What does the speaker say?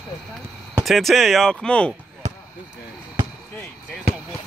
10-10, y'all. Come on.